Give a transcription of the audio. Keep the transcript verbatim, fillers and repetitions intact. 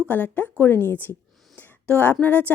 কালারটা করে নিয়েছি। তো আপনারা।